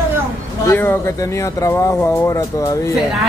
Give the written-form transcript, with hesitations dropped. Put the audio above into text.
Dijo que tenía trabajo ahora todavía.